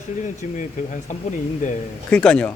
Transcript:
실리는 지문이 한 3분의 2인데. 그러니까요.